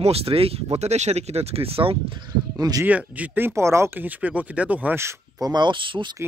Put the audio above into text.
Mostrei, vou até deixar ele aqui na descrição, um dia de temporal que a gente pegou aqui dentro do rancho. Foi o maior susto que a